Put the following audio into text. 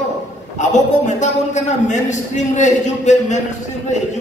ᱟᱵᱚ ᱠᱚ ᱢᱮᱛᱟ ᱵᱚᱱ ᱠᱟᱱᱟ, ᱢᱮᱱ ᱥᱴᱨᱤᱢ ᱨᱮ ᱦᱤᱡᱩᱜ ᱯᱮ, ᱢᱮᱱ ᱥᱴᱨᱤᱢ ᱨᱮ ᱦᱤᱡᱩᱜ᱾